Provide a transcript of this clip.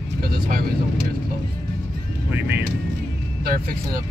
Because this highway's over here is closed. What do you mean? They're fixing up.